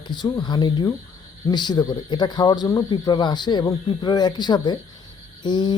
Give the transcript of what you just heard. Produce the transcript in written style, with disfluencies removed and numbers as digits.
কিছু হানিডিউ নিশ্চিত করে। এটা খাওয়ার জন্য পিঁপড়ারা আসে এবং পিঁপড়ারা একই সাথে এই